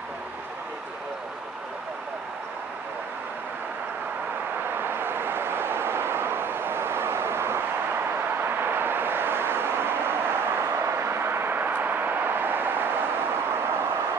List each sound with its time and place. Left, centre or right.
4.7 s vehicle: right
13.6 s vehicle: right